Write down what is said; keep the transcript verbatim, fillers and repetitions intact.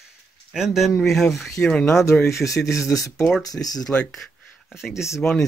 And then we have here another, if you see, this is the support. This is like, I think this is one.